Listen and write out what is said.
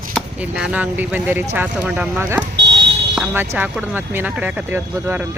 ಇಲ್ಲಿ ನಾನು ಅಂಗಡಿಗೆ ಬಂದೆ ರೀ ಚಹಾ ತೊಗೊಂಡು ಅಮ್ಮಾಗ. ಅಮ್ಮ ಚಹಾ ಕುಡ್ದು ಮತ್ತು ಮೀನಾ ಕಡೆ ಹಾಕತ್ರಿ. ಇವತ್ತು ಬುಧವಾರ ಅಲ್ರಿ.